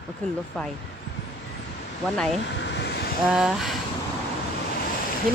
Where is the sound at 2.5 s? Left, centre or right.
Left.